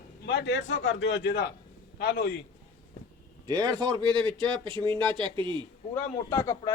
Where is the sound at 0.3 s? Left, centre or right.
Left.